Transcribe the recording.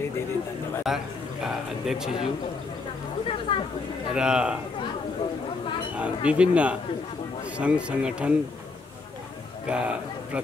धेरै धन्यवाद का अध्यक्षज्यू र विभिन्न सङ्घ सङ्गठनका।